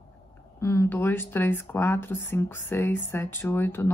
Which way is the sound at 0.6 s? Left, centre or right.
Centre.